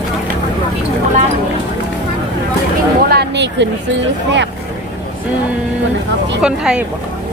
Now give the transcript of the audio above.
ปิ้งหมูร้านนี้ ปิ้งหมูร้านนี้ขึ้นซื้อแซ่บ คนเขาปิ้ง คนไทยบ่?